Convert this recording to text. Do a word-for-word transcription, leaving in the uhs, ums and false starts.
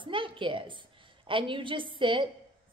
neck is. And you just sit.